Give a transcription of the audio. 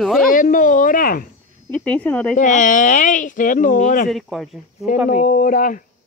Cenoura. E tem cenoura aí? Tem, cenoura. Misericórdia. Cenoura.